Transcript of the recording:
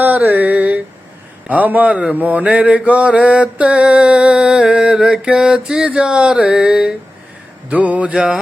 যারে, আমার মনের ঘরেতে রেখেছি যারে, দু।